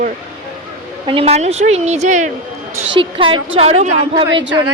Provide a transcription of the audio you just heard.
মানে মানুষ ওই নিজের শিক্ষার চরম অভাবের জন্য।